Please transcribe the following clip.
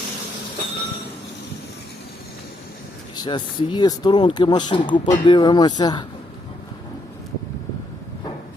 Зараз з цієї сторонки машинку подивимося.